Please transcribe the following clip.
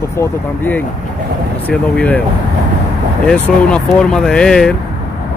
Fotos también, haciendo videos. Eso es una forma de él.